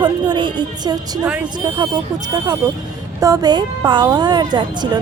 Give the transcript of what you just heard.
ধরে ইচ্ছে হচ্ছিল ফুচকা খাবো ফুচকা খাবো, তবে পাওয়া আর যাচ্ছিল।